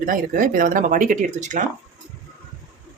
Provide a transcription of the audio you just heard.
தான் இருக்குது. இப்போ இதை வந்து நம்ம வடிகட்டி எடுத்து வச்சுக்கலாம்.